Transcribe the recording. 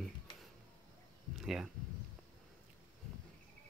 Ya.